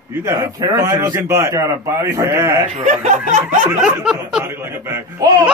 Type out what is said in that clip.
You got a fine looking butt. Got a body like a back roader. Body like a back. Whoa!